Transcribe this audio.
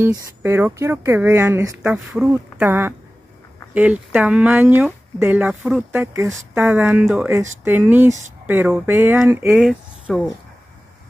Pero quiero que vean esta fruta, el tamaño de la fruta que está dando este níspero. Vean eso.